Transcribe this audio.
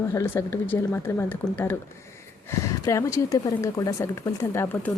వ్యవహారాలు సగటు విజయాలు మాత్రమే అందుకుంటారు. ప్రేమ జీవిత పరంగా కూడా సగటు ఫలితాలు రాబోతూ.